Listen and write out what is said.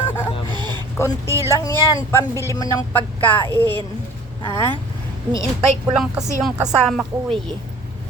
Salamat po. Konti lang yan, pambili mo ng pagkain. Ha? Iniintay ko lang kasi yung kasama ko eh.